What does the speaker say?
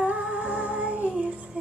Rising.